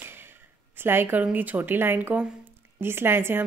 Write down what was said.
सिलाई करूँगी छोटी लाइन को, जिस लाइन से हम।